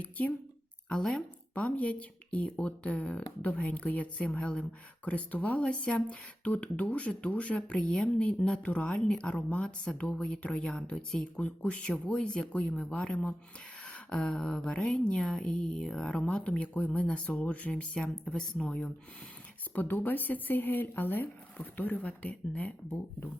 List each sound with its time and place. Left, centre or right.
0.0 s speech: left
0.9 s speech: centre
1.5 s speech: left
10.8 s speech: centre
11.3 s speech: left
13.8 s a sound: left
14.7 s speech: centre
16.2 s speech: left
19.7 s speech: left